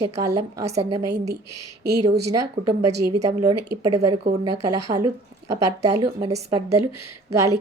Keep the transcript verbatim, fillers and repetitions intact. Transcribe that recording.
కాలం ఆసన్నమైంది. ఈ రోజున కుటుంబ జీవితంలోని ఇప్పటి వరకు ఉన్న కలహాలు, అపార్థాలు, మనస్పర్ధలు గాలి.